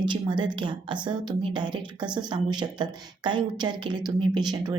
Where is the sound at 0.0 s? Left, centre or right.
Centre.